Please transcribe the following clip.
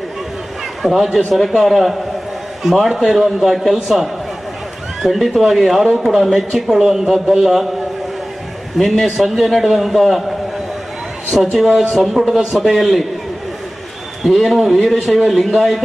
ರಾಜ್ಯ ಸರ್ಕಾರ ಮಾಡ್ತಾ ಇರುವಂತಹ ಕೆಲಸ ಖಂಡಿತವಾಗಿ ಯಾರೂ ಕೂಡ ಮೆಚ್ಚಿಕೊಳ್ಳುವಂಥದ್ದಲ್ಲ. ನಿನ್ನೆ ಸಂಜೆ ನಡೆದಂಥ ಸಚಿವ ಸಂಪುಟದ ಸಭೆಯಲ್ಲಿ ಏನು ವೀರಶೈವ ಲಿಂಗಾಯತ.